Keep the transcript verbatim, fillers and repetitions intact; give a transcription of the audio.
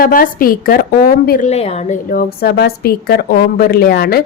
Speaker Om ബിർളയാണ്. Lok Sabha speaker Om ബിർളയാണ്.